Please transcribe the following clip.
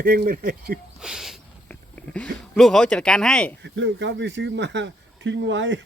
เองไม่ได้ซื้อ ลูกเขาจัดการให้ ลูกเขาไปซื้อมาทิ้งไว้